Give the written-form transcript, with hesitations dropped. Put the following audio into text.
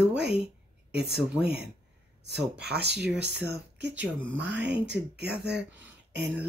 Way, it's a win. So posture yourself, get your mind together, and